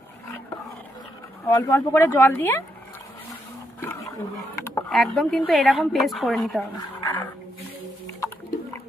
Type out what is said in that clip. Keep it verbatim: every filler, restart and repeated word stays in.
অল্প অল্প করে জল দিয়ে একদম কিন্তু এরকম পেস্ট করে নিতে হবে।